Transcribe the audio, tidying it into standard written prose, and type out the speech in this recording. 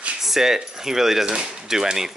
Sit. He really doesn't do anything.